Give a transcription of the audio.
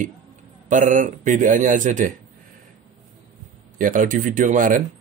Perbedaannya aja deh. Ya kalau di video kemarin.